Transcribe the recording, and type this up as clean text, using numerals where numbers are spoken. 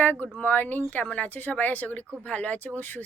Good morning, কেমন আছো সবাই? আশা করি খুব ভালো আছে এবং সুস্থ।